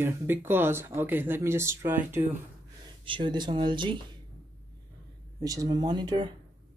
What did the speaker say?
Because, okay, let me just try to show this on LG, which is my monitor.